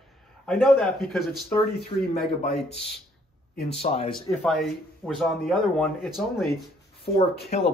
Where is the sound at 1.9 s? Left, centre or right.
Centre.